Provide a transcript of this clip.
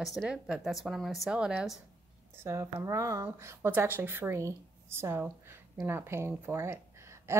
It, but that's what I'm going to sell it as. So if I'm wrong, well, it's actually free, so you're not paying for it.